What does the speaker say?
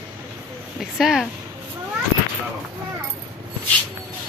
দেখছা?